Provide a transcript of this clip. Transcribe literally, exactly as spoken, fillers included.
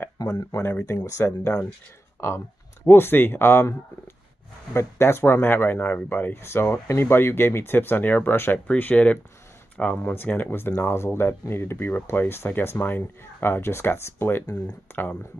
when, when everything was said and done. Um, we'll see. Um, but that's where I'm at right now, everybody. So anybody who gave me tips on the airbrush, I appreciate it. Um, once again, it was the nozzle that needed to be replaced. I guess mine, uh, just got split and, um,